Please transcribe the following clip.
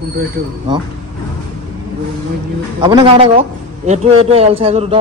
অঁ, আপুনি কাম এটা কৰক, এইটো এল চাইজৰ দুটা।